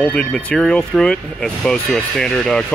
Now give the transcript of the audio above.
Molded material through it as opposed to a standard.